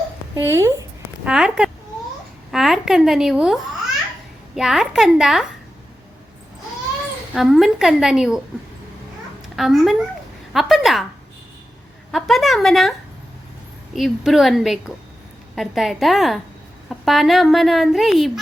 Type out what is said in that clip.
ಏ, ಯಾರ್ ಕಂದ ನೀವು? ಯಾರು ಕಂದ? ಅಮ್ಮನ ಕಂದ ನೀವು. ಅಮ್ಮನ್, ಅಪ್ಪಂದ? ಅಪ್ಪನ ಅಮ್ಮನ? ಇಬ್ರು ಅನ್ಬೇಕು, ಅರ್ಥ ಆಯ್ತಾ? ಅಪ್ಪನ ಅಮ್ಮನ ಅಂದರೆ.